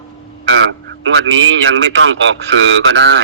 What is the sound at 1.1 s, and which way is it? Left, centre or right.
A man's voice, right.